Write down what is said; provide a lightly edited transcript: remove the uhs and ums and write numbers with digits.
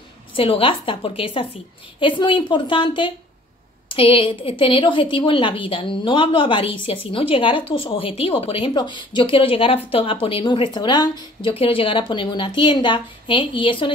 Se lo gasta porque es así. Es muy importante tener objetivo en la vida. No hablo avaricia, sino llegar a tus objetivos. Por ejemplo, yo quiero llegar a ponerme un restaurante, yo quiero llegar a ponerme una tienda, y eso.